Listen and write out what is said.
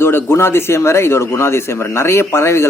இதோட குணாதிசயம் வேற, இதோட குணாதிசயம் வேற. நிறைய பறவைகள்.